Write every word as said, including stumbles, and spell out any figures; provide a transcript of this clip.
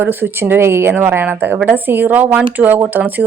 ഒരു സ്വിച്ചിന്റെ ഒരു ഏരിയ എന്ന് പറയുന്നത്. ഇവിടെ zero one two കൊടുത്തേക്കണം.